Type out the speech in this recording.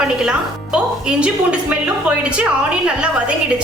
பண்ணிக்கலாம். இப்போ இஞ்சி பூண்டு ஸ்மெல்லும் போயிடுச்சு, ஆனியன் நல்லா வதங்கிடுச்சு.